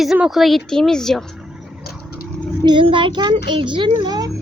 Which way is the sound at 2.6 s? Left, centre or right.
Right.